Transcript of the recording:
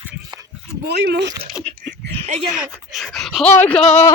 Boy mu? Egemen. Hakan.